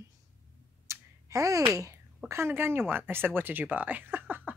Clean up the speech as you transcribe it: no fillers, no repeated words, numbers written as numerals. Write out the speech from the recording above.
Hey, what kind of gun you want? I said, what did you buy?